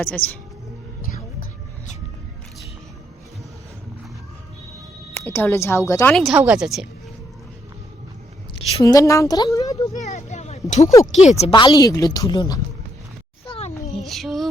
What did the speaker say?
গাছ আছে। এটা হলো ঝাউ গাছ, অনেক ঝাউ গাছ আছে। কি সুন্দর না অন্তরা? ঢুকুক, কি হয়েছে? বালি এগুলো ধুলো না। এসো।